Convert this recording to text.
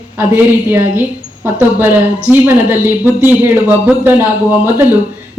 ಅದೇ ರೀತಿಯಾಗಿ ಮತ್ತೊಬ್ಬರ ಜೀವನದಲ್ಲಿ ಬುದ್ಧಿ ಹೇಳುವ ಬುದ್ಧನಾಗುವ ಮೊದಲು.